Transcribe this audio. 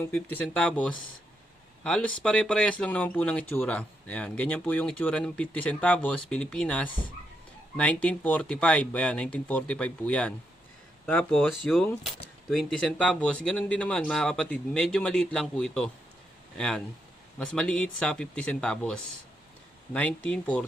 Yung 50 centavos, halos pare-parehas lang naman po ng itsura. Ayan, ganyan po yung itsura ng 50 centavos, Pilipinas, 1945. Ayan, 1945 po yan. Tapos, yung 20 centavos, ganun din naman mga kapatid. Medyo maliit lang po ito. Ayan, mas maliit sa 50 centavos. 1945.